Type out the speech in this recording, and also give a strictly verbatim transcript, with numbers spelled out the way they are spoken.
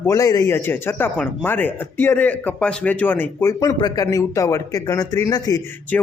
બોલાઈ રહ્યા છે, છતાં પણ મારે અત્યારે કપાસ વેચવાની કોઈ પણ પ્રકારની ઉતાવળ કે ગણતરી નથી. જે.